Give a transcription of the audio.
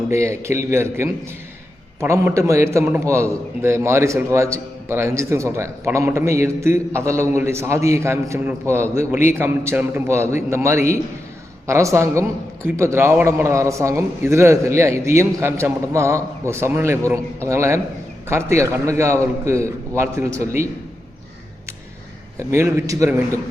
என்னுடைய கேள்வியாக இருக்குது. படம் மட்டும் எடுத்தால் மட்டும் போதாது. இந்த மாரி செல்வராஜ், இப்போ ரஞ்சித்துன்னு சொல்கிறேன், படம் மட்டுமே எடுத்து அதில் உங்களுடைய சாதியை காமிச்சா மட்டும் போதாது, வழியை காமிச்சா மட்டும் போதாது. இந்த மாதிரி அரசாங்கம், குறிப்பாக திராவிட மாடல் அரசாங்கம் எதிராக இருக்குது இல்லையா, இதையும் காமிச்சா மட்டும்தான் ஒரு சமநிலை வரும். அதனால் கார்த்திகா கண்ணகா அவருக்கு வாழ்த்துக்கள் சொல்லி மேலும் வெற்றி பெற வேண்டும்.